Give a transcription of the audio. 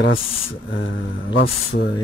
راس.